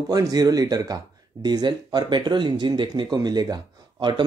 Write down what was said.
2.0 litre का diesel और petrol engine देखने को मिलेगा।